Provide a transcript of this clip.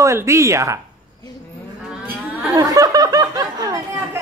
Del día.